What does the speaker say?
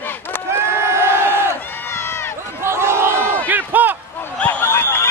Get it, pop!